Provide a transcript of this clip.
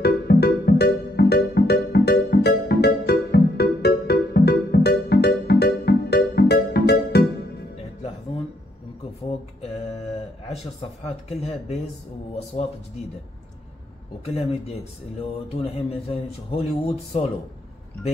يعني تلاحظون يمكن فوق 10 صفحات كلها bass وأصوات جديدة وكلها من DX. لو تون الحين مثلا Hollywood solo.